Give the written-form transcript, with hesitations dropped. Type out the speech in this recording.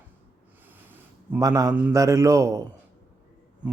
మన అందరిలో.